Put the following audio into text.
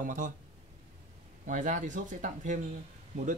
Mà thôi. Ngoài ra thì shop sẽ tặng thêm một đôi.